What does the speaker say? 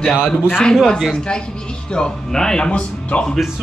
Ja, du musst schon höher gehen. Das gleiche wie ich doch. Nein, da muss doch. Du bist zu